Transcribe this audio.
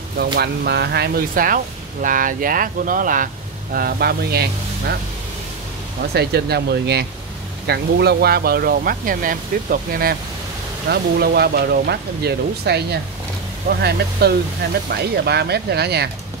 Còn hoành mà 26 là giá của nó là 30.000 đó. Mỗi size trên ra 10.000. Cần Bulawayo bờ rồ mắt nha anh em, tiếp tục nha anh em. Đó, Bulawayo bờ rồ mắt về đủ size nha. Có 2m4, 2m7 và 3m nha cả nhà.